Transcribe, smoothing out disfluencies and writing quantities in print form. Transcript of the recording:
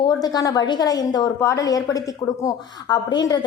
போகிறதுக்கான வழிகளை இந்த ஒரு பாடல் ஏற்படுத்தி கொடுக்கும் அப்படின்றது.